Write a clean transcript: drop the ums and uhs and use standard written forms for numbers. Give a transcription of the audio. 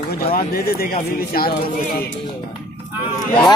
जवाब दे देते अभी भी 4 बॉल बची है।